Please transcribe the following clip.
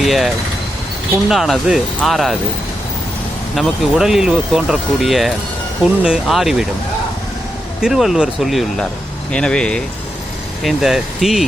புண்ணானது ஆறாது. நமக்கு உடலில் தோன்றக்கூடிய புண்ணு ஆறிவிடும். திருவள்ளுவர் சொல்லியுள்ளார். எனவே இந்த தீ.